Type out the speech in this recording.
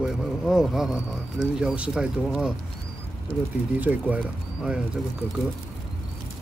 哦，好好好，不能要吃太多啊。这个弟弟最乖了，哎呀，这个哥哥。